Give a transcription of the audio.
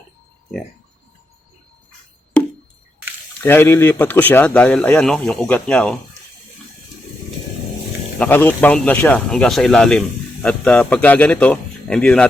Yan. Kaya ililipat ko siya dahil ayan no, yung ugat niya oh. Naka root bound na siya hanggang sa ilalim. At pagka ganito, hindi na